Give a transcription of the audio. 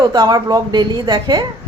ও তো আমার blog daily দেখে।